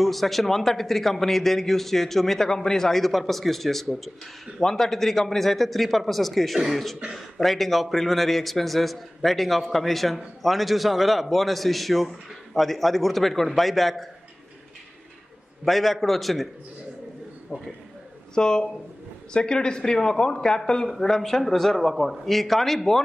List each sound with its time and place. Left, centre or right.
0.0 s a man's voice: centre
15.6 s a man's voice: centre
17.5 s a man's voice: centre
18.3 s a man's voice: centre